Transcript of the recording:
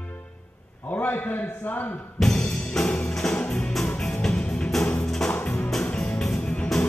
All right then, son.